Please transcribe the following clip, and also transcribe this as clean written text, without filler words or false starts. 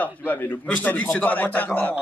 Tu vois, mais le conducteur ne Mais je t'ai dit que c'est dans la boîte à gants.